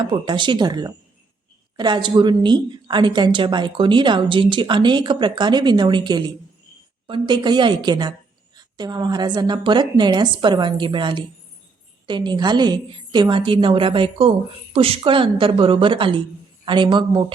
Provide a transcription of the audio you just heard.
पोटाशी धरलं. राजगुरूंनी आणि त्यांच्या बायकोनी रावजींची अनेक प्रकारे विनवणी केली, पण ते काही ऐकेनात. तेव्हा महाराजांना परत नेण्यास परवानगी मिळाली. ते निघाले तेव्हा ती नवरा बायको पुष्कळ अंतर बरोबर आली आणि मग मोठ्या.